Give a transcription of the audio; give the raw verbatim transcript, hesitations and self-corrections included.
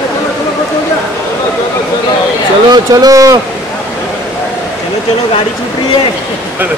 चलो चलो चलो चलो, गाड़ी छूट रही है।